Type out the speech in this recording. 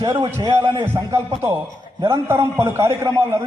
చేరువ చేయాలనే సంకల్పంతో నిరంతరం పలు కార్యక్రమాలు.